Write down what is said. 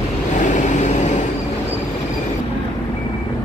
(no speech)